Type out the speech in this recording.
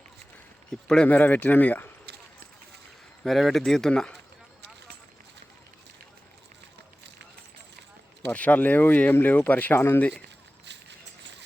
ఇప్పుడే మెర పెట్టినాం. ఇక మెర పెట్టి దిగుతున్నా. వర్షాలు లేవు, ఏం లేవు, పరిశాన్ ఉంది.